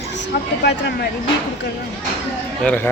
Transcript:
சாப்பிட்டு பார்த்து நம்ம ரிவ்யூ கொடுக்குறோம். வேறு.